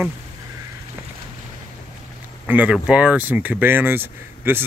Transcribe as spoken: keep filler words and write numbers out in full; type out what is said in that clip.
Another bar, some cabanas. This is